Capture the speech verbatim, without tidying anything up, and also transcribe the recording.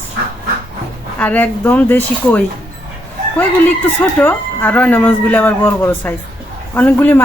আর একদম দেশি কই, কইগুলি একটু ছোট, আর রয়না মাছগুলি আবার বড় বড় সাইজ। অনেকগুলি।